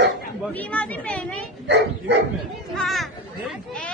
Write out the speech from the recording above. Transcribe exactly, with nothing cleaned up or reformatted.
Benim adım Emin. Ha.